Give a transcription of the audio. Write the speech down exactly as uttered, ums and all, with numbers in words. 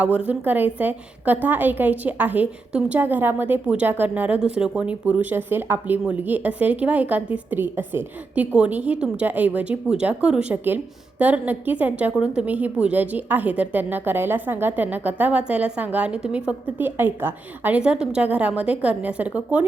आवर्जून करायचं आहे, कथा ऐकायची आहे. तुमच्या घरामध्ये पूजा करणारं दुसरं कोणी पुरुष असेल, आपली मुलगी असेल किंवा एकांती स्त्री असेल, ती कोणीही तुमच्याऐवजी पूजा करू शकेल. तर नक्कीच यांच्याकडून तुम्ही ही पूजा जी आहे तर त्यांना करायला सांगा, त्यांना कथा वाचायला सांगा आणि तुम्ही फक्त ती ऐका. आणि जर तुमच्या घरामध्ये करण्यासारखं कोणी